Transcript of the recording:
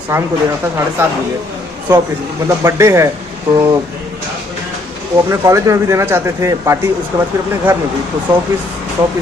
शाम को देना था 7:30 बजे, 100 पीस, मतलब बर्थडे है तो वो अपने कॉलेज में भी देना चाहते थे पार्टी, उसके बाद फिर अपने घर में भी, तो 100 पीस।